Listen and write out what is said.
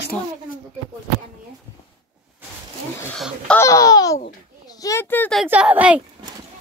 Oh! Shit, this looks at me.